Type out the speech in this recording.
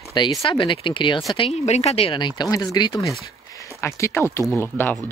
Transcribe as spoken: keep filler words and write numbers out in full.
Daí sabe, né, que tem criança, tem brincadeira, né? Então eles gritam mesmo. Aqui tá o túmulo da,